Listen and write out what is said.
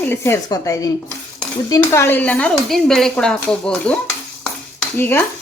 ಇಲ್ಲಿ ಸೇರಿಸ್ಕೊತಾ ಇದ್ದೀನಿ. ಉದ್ದಿನ ಕಾಳು ಇಲ್ಲ ಉದ್ದಿನ ಬೇಳೆ ಕೂಡ ಹಾಕೋಬೋದು. ಈಗ.